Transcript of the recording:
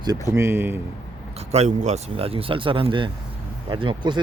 이제 봄이 가까이 온 것 같습니다. 아직 쌀쌀한데 마지막 꽃의.